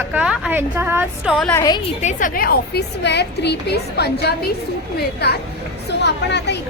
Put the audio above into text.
काका ह्यांचा हा स्टॉल आहे. इथे सगळे office wear, three piece Punjabi suit मिळतात. सो आपण आता.